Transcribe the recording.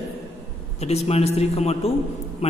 That is minus 3 comma 2.